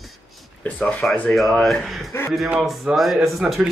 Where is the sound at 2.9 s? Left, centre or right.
Centre.